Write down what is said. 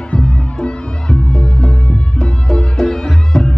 (no speech)